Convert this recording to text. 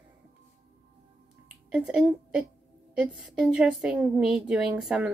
It's interesting me doing some of